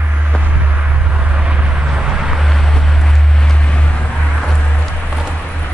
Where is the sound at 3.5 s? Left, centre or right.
Left.